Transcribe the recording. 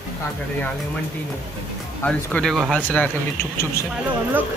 क्या करें यहाँ लेमन टी नहीं। और इसको देखो हंस रहा है खाली चुप चुप से। हम लोग।